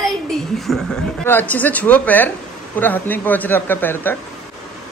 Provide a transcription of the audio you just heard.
तो अच्छे से छुओ पैर, पूरा हाथ नहीं पहुंच रहा आपका पैर तक।